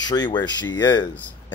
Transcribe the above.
Tree where she is.